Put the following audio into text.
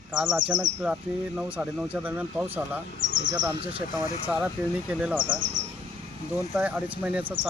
काल अचानक रात्री 9-9:30च्या दरम्यान पाऊस आला. त्याच्यात आमच्या शेतामध्ये चारा पेरणी केलेला होता. 2 ते 2.5 महिन्याचा.